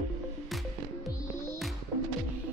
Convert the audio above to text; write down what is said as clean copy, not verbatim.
3.